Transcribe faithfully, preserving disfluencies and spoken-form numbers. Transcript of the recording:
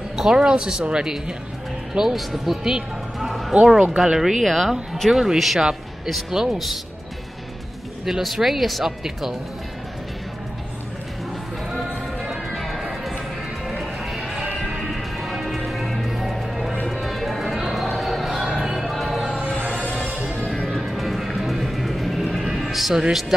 Corals is already closed. The boutique Oro Galleria jewelry shop is closed. De Los Reyes Optical. So there's